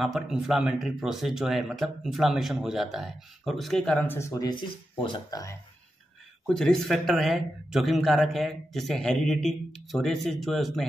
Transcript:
पर inflammatory process जो है, मतलब इंफ्लामेशन हो जाता है और उसके कारण से सोरियासिस हो सकता है। कुछ रिस्क फैक्टर है, जोखिम कारक है, जैसे हेरिडिटी। सोरियासिस जो है उसमें।